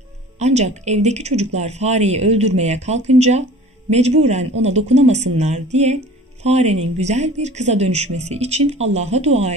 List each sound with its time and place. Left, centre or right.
0.4 s speech: centre